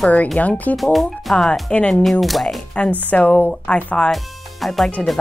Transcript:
For young people in a new way. And so I thought I'd like to develop.